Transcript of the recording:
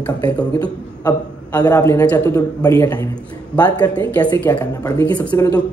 Compare करोगे तो अब अगर आप लेना चाहते हो तो बढ़िया टाइम है। बात करते हैं कैसे क्या करना पड़ता है। देखिए सबसे पहले तो